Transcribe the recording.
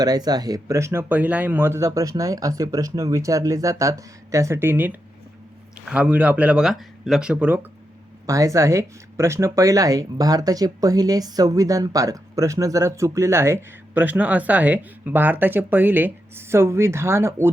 करायचा आहे. प्रश्न पहिला आहे, महत्त्वाचा प्रश्न आहे, असे प्रश्न विचारले जातात, त्यासाठी नीट हा व्हिडिओ आपल्याला बघा लक्षपूर्वक पाहायचा आहे. प्रश्न पहिला आहे, भारताचे पहिले संविधान पार्क. प्रश्न जरा चुकलेला आहे. प्रश्न असा आहे, भारताचे पहिले संविधान.